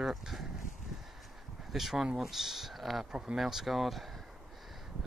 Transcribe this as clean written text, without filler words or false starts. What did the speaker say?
This one wants a proper mouse guard.